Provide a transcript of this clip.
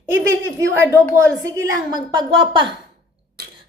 Even if you are double, sige lang, magpagwapa.